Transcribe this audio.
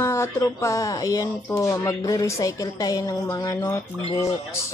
Mga katropa, ayan po, magre-recycle tayo ng mga notebooks.